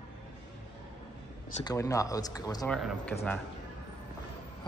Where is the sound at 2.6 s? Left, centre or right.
Centre.